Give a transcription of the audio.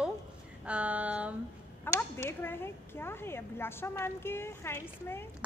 अब आप देख रहे हैं क्या है अभिलाषा मैम के हैंड्स में।